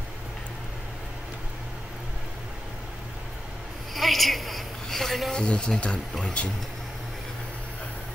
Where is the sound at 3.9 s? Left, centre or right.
Centre.